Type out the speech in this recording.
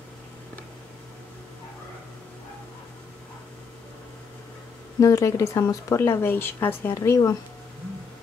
Nos regresamos por la beige hacia arriba.